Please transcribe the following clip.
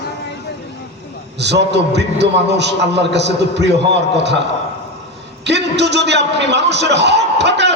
যত বৃদ্ধ মানুষ আল্লাহর কাছে তো প্রিয় হওয়ার কথা, কিন্তু যদি আপনি মানুষের হক ঠকায়।